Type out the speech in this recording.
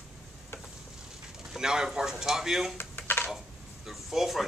And now I have a partial top view of the full front.